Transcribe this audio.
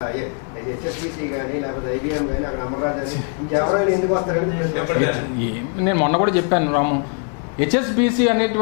HSBC కానీ లేకపోతే IBM కానీ అక్కడ అమర్రాజ్ అని ఇంకెవరైనా ఎందుకు వస్తారని నేను మొన్న కూడా చెప్పాను రాము, హెచ్ఎస్బిసి అనేటువంటి.